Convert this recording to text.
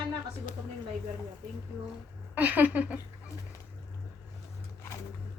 Na kasi gutom na yung liver niya. Thank you.